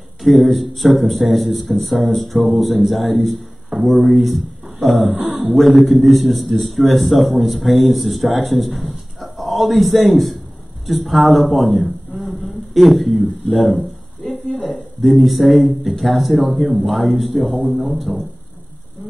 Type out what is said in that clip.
Cares, circumstances, concerns, troubles, anxieties, worries, weather conditions, distress, sufferings, pains, distractions, all these things just pile up on you if you let them. If you let. Didn't he say to cast it on him? Why are you still holding on to him?